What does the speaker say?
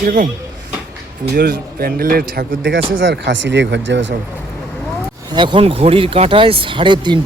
এরকম পুজোর প্যান্ডেলের ঠাকুর দেখা শেষ, আর খাসি নিয়ে ঘর যাবে সব। এখন ঘড়ির কাঁটায় 3:30।